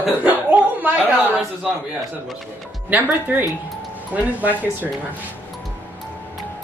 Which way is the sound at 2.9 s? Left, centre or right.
Right.